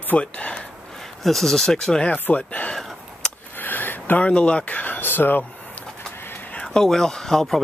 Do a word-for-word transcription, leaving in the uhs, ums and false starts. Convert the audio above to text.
Foot. This is a six and a half foot. Darn the luck. So, oh well, I'll probably